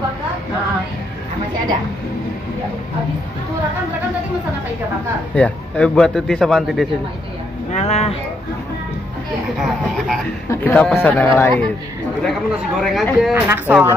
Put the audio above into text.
Masih ada? Ya, habis itu Rakan tadi pesan apa, iga bakar? Iya, buat Uti sama Anti di sini. Ngalah. Kita pesan yang lain. Udah kamu nasi goreng aja. Anak soleh.